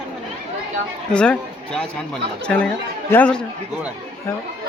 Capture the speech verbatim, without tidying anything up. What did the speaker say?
कसं आहे? चहा छान बनला. छान आहे का? घ्या सर चहा. गोड आहे. हा.